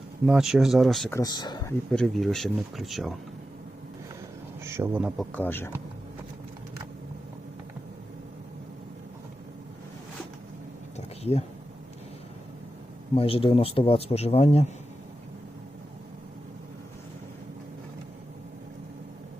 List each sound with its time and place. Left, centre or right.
0.3 s speech: centre
1.2 s speech: centre
1.9 s speech: centre
4.6 s a man's voice: centre
5.3 s speech: centre
10.9 s a sound: left
13.1 s speech: left